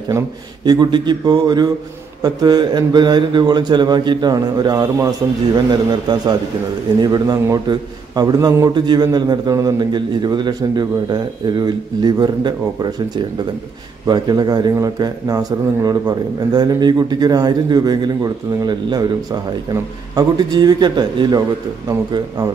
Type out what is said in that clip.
ഈ കുട്ടിക്ക് ഇപ്പോൾ ഒരു 10-80,000 രൂപയോളം ചെലവാക്കിയിട്ടാണ് ഒരു 6 മാസം ജീവൻ നിലനിർത്താൻ സാധിക്കുന്നത്. ഇനി അവിടുന്ന് അങ്ങോട്ട് ജീവൻ നിലനിർത്തണമെന്നുണ്ടെങ്കിൽ 20 ലക്ഷം രൂപയുടെ ഒരു ലിവറിൻ്റെ ഓപ്പറേഷൻ ചെയ്യേണ്ടതുണ്ട്. ബാക്കിയുള്ള കാര്യങ്ങളൊക്കെ നാസർ നിങ്ങളോട് പറയും. എന്തായാലും ഈ കുട്ടിക്ക് ഒരു 1000 രൂപയെങ്കിലും കൊടുത്ത് നിങ്ങളെല്ലാവരും സഹായിക്കണം. ആ കുട്ടി ജീവിക്കട്ടെ ഈ ലോകത്ത്. നമുക്ക്.